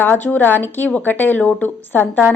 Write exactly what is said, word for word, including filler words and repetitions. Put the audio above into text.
రాజు రాణికి ఒకటే లోటు, సంతానం.